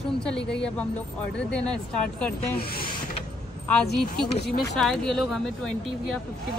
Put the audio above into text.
Room चली गई, अब हम लोग ऑर्डर देना स्टार्ट करते हैं। आज ईद की खुशी में शायद ये लोग हमें 20 या 50।